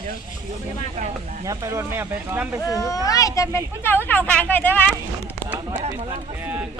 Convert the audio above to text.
อย่าไปรถแม่ไปนำไปซื้อ โอ้ยจะเป็นผู้เจ้าผู้เก่าขางไปได้ปะ สาวน้อยเพชรบ้านแพง